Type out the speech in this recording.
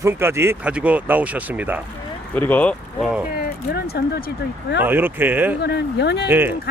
품까지 가지고 나오셨습니다. 그리고 이렇게 이런 전도지도 있고요. 이렇게 이거는 연예인 예.